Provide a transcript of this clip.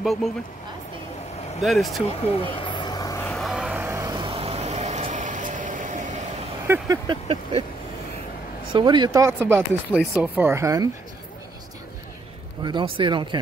Boat moving? I see. That is too cool. So what are your thoughts about this place so far, hun? Well, don't say it on camera.